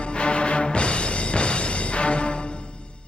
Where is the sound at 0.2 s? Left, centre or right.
Left.